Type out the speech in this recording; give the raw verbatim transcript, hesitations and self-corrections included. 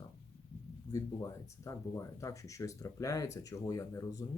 Відбувається так, буває так, що щось трапляється, чого я не розумію.